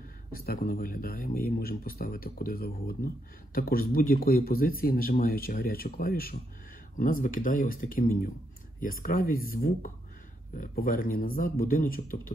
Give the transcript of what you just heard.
Ось так вона виглядає. Ми її можемо поставити куди завгодно. Також з будь-якої позиції, нажимаючи гарячу клавішу, у нас викидає ось таке меню. Яскравість, звук, повернення назад, будиночок, тобто.